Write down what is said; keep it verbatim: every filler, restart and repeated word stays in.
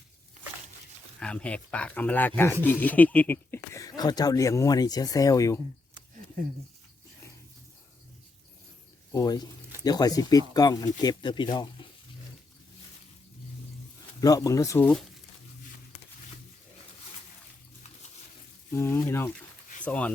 หามแหกปากอำลากากี เขาเจ้าเลี้ยงงัวนี่เชียวแซวอยู่ โอ้ย เดี๋ยวข่อยสิปิดกล้องมันเก็บเด้อพี่น้องเลาะเบิ่งเด้อสูอืมพี่น้องสะอ่อน